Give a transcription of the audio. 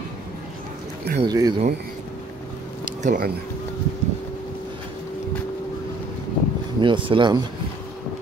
هذا جيد هون. طبعا مياه السلام.